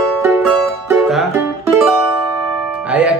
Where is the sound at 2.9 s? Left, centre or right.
Centre.